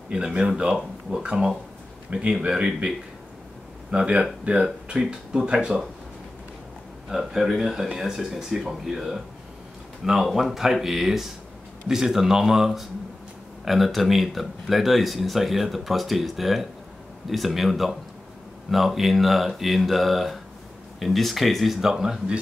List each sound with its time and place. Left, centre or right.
0.1 s speech: right
3.9 s speech: right
7.1 s speech: centre
10.2 s speech: centre